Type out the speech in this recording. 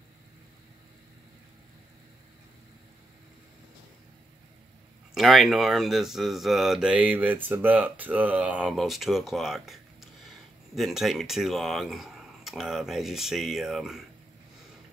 All right, Norm, this is Dave. It's about almost 2 o'clock. Didn't take me too long. As you see,